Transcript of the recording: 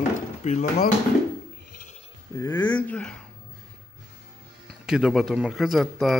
Pillanat. Így. Kidobatom a kazettát.